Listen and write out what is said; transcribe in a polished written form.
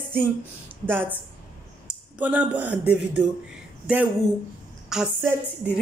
Think that Burna Boy and Davido, they will accept the.